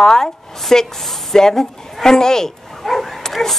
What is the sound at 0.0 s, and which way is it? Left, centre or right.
Speech, centre.